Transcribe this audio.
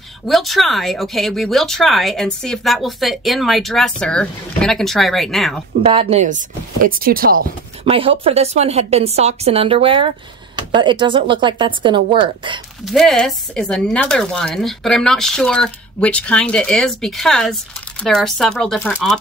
We'll try, okay? We will try and see if that will fit in my dresser. And I can try right now. Bad news, it's too tall. My hope for this one had been socks and underwear, but it doesn't look like that's gonna work. This is another one, but I'm not sure which kind it is because there are several different options.